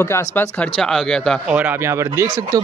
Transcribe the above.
के आसपास खर्चा आ गया था। और आप यहाँ पर देख सकते हो।